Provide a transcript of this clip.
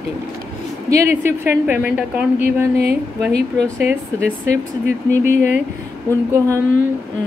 ये receipt and payment account given है, वही प्रोसेस, रिसिप्ट्स जितनी भी है उनको हम